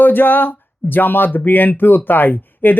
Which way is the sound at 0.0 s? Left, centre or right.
Left.